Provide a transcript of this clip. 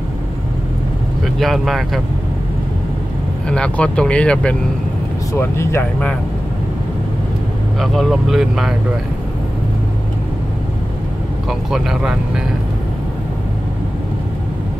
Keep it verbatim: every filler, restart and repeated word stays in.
สุดยอดมากครับ อนาคตตรงนี้จะเป็นสวนที่ใหญ่มาก แล้วก็ร่มรื่นมากด้วย ของคนอรัญนะฮะ